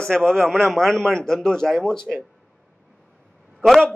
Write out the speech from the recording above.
સાહેબ, હવે હમણાં માંડ માંડ ધંધો જાયમો છે, કરો.